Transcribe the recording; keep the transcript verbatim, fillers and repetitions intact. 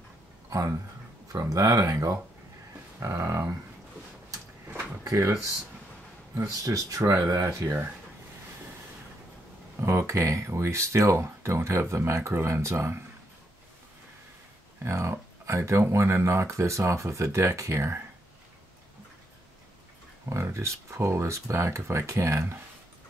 on from that angle. Um, okay, let's let's just try that here. Okay, we still don't have the macro lens on. Now, I don't want to knock this off of the deck here. I want to just pull this back if I can.